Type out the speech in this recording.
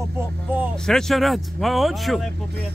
Srećan rat, ma hoću.